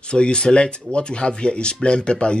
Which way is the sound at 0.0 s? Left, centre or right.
Left.